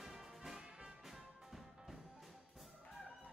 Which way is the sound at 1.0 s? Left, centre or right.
Centre.